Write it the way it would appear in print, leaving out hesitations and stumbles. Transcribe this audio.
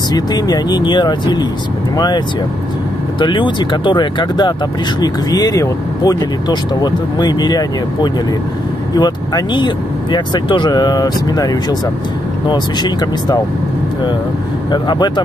Святыми они не родились, понимаете? Это люди, которые когда-то пришли к вере, вот поняли то, что вот мы, миряне, поняли. И вот они, я, кстати, тоже в семинарии учился, но священником не стал. Об этом.